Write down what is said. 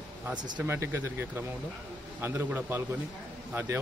ఆ సిస్టమేటిక్గా జరిగే క్రమంలో అందరూ కూడా పాల్గొని ఆ దేవ.